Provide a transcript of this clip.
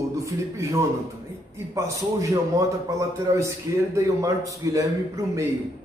Felipe Jonathan e passou o Jean Mota para a lateral esquerda e o Marcos Guilherme para o meio.